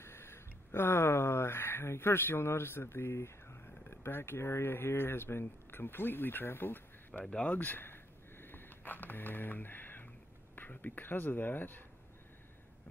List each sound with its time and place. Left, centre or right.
0.0 s speech: left
7.4 s a sound: left
10.5 s speech: left